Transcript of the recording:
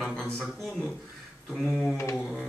Рамках закону, тому.